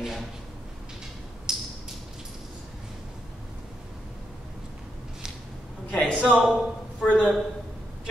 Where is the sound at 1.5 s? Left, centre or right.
Centre.